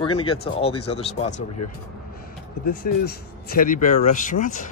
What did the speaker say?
We're gonna get to all these other spots over here. But this is Teddy Bear Restaurant.